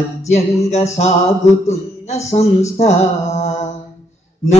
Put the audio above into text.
మధ్యంగా సాగుతున్న సంస్థ.